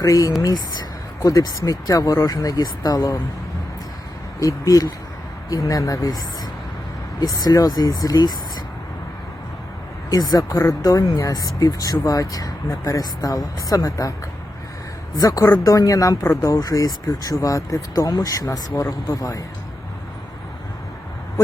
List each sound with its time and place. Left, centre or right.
0.0 s speech: left
4.4 s speech: left
10.1 s speech: left
15.1 s speech: left